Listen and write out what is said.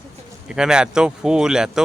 এখানে এত ফুল, এত।